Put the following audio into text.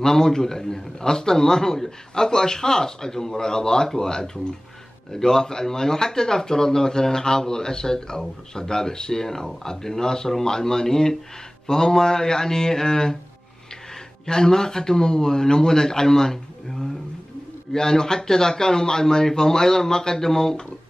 ما موجود عندنا أصلا، ما موجود. اكو أشخاص عندهم رغبات وعندهم دوافع علمانية، وحتى إذا افترضنا مثلا حافظ الأسد أو صدام حسين أو عبد الناصر هم علمانيين، فهم يعني ما قدموا نموذج علماني، يعني وحتى إذا كانوا هم علمانيين فهم أيضا ما قدموا.